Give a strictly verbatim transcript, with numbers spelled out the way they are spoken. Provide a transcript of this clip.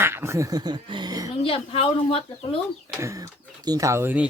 น้องเยี่ยมเผาน้องมดแล้วก็ลุง กินข้าวนี่